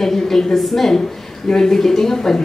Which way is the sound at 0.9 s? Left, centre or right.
Centre.